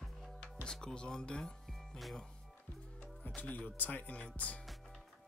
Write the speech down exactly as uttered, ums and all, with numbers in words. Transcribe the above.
This goes on there, and you actually you tighten it.